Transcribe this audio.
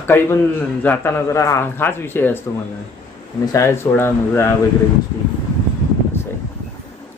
सकाळी पण जाताना जरा हाच विषय असतो मला, आणि शाळेत सोडा मग जा वगैरे गोष्टी असं आहे.